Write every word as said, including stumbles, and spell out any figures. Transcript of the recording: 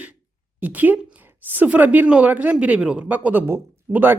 iki. sıfıra bir ne olur arkadaşlar? bire bir olur. Bak o da bu. Bu da